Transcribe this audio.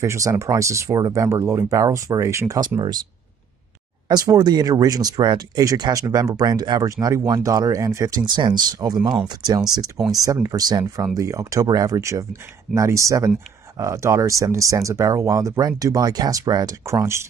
Official selling prices for November loading barrels for Asian customers. As for the interregional spread, Asia Cash November Brent averaged $91.15 over the month, down 6.7% from the October average of $97.70 a barrel, while the Brent Dubai cash spread crunched.